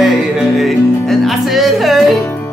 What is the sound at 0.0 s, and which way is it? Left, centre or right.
Music, centre.